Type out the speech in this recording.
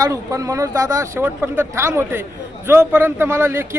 काढू, पण मनोज दादा शेवटपर्यंत ठाम होते. जोपर्यंत मला लेखी.